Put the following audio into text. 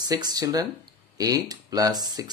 6 children, 8 plus 6.